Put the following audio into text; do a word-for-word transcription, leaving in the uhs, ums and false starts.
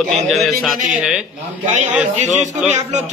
तीन जने साथी है। भाई और जिस जिसको भी आप लोग।